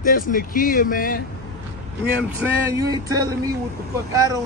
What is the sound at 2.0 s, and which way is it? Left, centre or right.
Speech, centre.